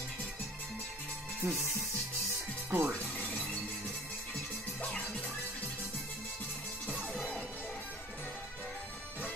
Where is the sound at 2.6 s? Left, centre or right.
Right.